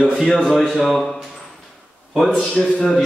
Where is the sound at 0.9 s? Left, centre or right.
Centre.